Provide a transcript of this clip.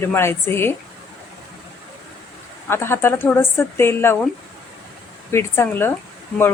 मळायचं हे. आता हाताला थोडंसं तेल लावून पीठ चांगलं मळून.